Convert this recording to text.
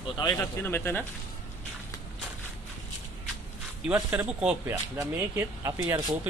ඔව්, තව එකක් තියෙනවා මෙතන. ඉවත් කරපු කෝප්පයක්. දැන් මේකෙත් අපි අර කෝප්ප.